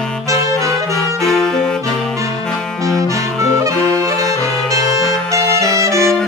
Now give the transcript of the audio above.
(no speech)